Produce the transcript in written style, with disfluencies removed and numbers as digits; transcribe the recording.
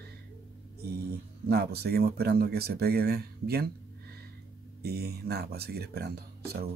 Y nada, pues seguimos esperando que se pegue bien. Y nada, pues a seguir esperando. Saludos.